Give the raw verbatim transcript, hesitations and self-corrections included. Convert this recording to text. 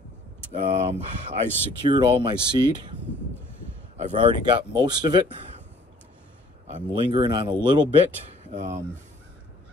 Um, I secured all my seed. I've already got most of it. I'm lingering on a little bit. Um,